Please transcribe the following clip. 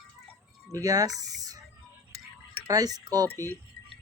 Bigas, rice coffee.